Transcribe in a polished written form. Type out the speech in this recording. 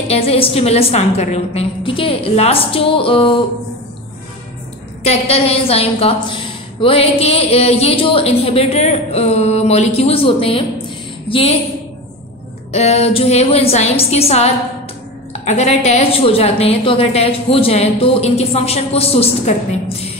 As a stimulus काम कर रहे होते हैं, ठीक है। लास्ट जो कैरेक्टर है एंजाइम का वो है कि ये जो इनहिबिटर मॉलिक्यूल्स होते हैं ये जो है वो एंजाइम्स के साथ अगर अटैच हो जाते हैं तो अगर अटैच हो जाएं तो इनके फंक्शन को सुस्त करते हैं।